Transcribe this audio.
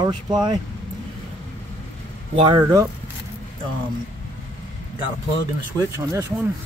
Power supply wired up. Got a plug and a switch on this one.